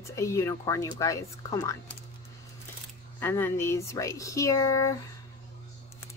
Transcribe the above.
It's a unicorn, you guys. Come on. And then these right here.